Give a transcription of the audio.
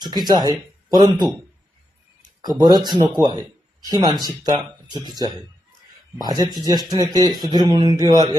चुकीचं आहे, परंतु कबरच नको आहे ही मानसिकता चुकीची आहे. भाजपचे ज्येष्ठ नेते सुधीर मुनगंटीवार.